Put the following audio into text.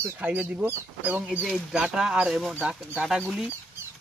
খাইয়ে দিব। এবং এই যে এই ডাটা আর এবং ডাটাগুলি।